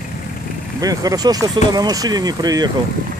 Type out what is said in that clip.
Блин, хорошо, что сюда на машине не приехал.